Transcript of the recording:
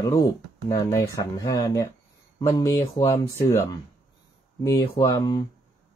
รูปนะ ในขันธ์ห้าเนี่ย มันมีความเสื่อม มีความ